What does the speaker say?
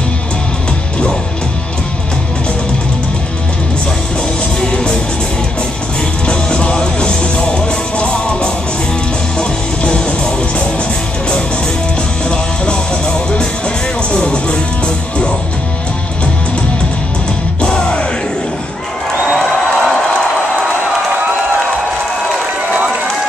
Jao.